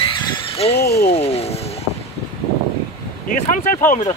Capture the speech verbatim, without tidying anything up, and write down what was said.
오, 이게 삼 셀 파워입니다.